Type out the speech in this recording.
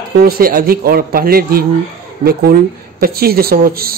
करोड़ से अधिक और पहले दिन में कुल 25.